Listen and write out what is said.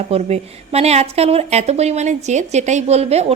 করবে। মানে আজকাল ওর এত পরিমাণে জেদ, যেটাই বলবে।